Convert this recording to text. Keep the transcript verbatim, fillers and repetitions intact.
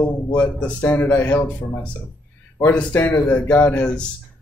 What the standard I held for myself, or the standard that God has.